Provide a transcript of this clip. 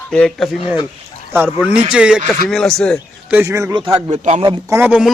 এই একটা ফিমেল, তারপর নিচে এই একটা ফিমেল আছে। তো এই ফিমেলগুলো থাকবে। তো আমরা কমাবো।